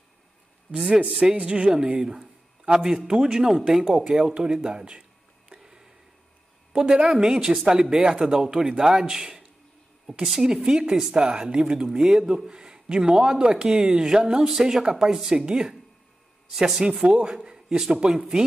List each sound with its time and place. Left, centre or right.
0.7 s a man's voice: right
1.3 s a woman's voice: right
1.8 s speech: centre
3.4 s speech: centre
3.8 s a woman's voice: centre
5.5 s a sound: centre
6.7 s a woman's voice: centre